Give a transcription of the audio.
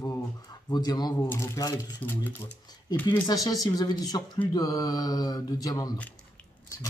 vos diamants, vos perles et tout ce que vous voulez, quoi. Et puis les sachets si vous avez des surplus de diamants dedans. Si vous